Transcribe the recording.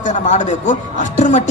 ಮಾಡಬೇಕು. ಅಷ್ಟರ ಮಟ್ಟಿಗೆ.